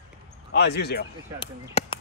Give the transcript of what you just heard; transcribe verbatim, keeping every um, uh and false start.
Ah, zero zero. Good shot, Timothy.